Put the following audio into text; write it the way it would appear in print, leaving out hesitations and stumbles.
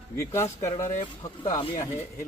विकास करणारे फक्त आम्ही आहे हे.